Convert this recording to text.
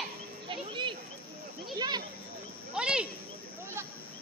Oli.